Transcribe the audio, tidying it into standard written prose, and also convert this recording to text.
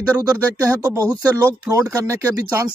इधर उधर देखते हैं तो बहुत से लोग फ्रॉड करने के भी चांस।